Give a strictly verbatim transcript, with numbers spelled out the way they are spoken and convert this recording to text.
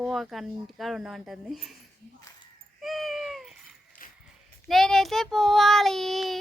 పోక ఇంటికాడ ఉండమంటుంది. నేనైతే పోవాలి.